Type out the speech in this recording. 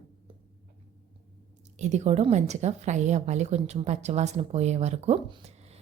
ఇది కూడా మంచిగా ఫ్రై అవ్వాలి, కొంచెం పచ్చివాసన పోయే వరకు.